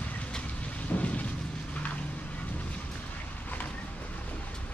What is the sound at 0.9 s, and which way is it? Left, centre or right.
Thunder, left.